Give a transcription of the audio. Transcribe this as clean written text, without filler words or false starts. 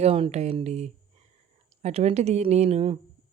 ఉంటాయండి. అటువంటిది నేను.